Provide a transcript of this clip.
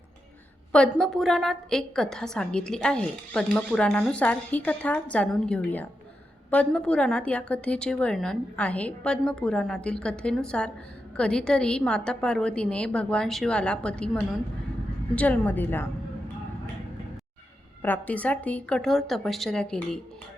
पद्मपुराणात एक कथा सांगितली आहे. पद्मपुराणानुसार ही कथा जाणून घेऊया. पद्मपुराणात या कथेचे वर्णन आहे. पद्मपुराणातील कथेनुसार कधीतरी माता पार्वतीने भगवान शिवाला पती म्हणून जन्म दिला. प्राप्तीसाठी कठोर तपश्चर्या केली.